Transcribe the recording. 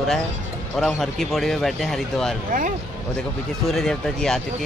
हो रहा है और हम हर की पौड़ी में बैठे हैं हरिद्वार में। और देखो पीछे सूर्य देवता जी आ चुके।